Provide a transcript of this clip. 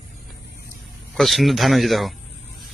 কত সুন্দর ধান হয়েছে দেখো।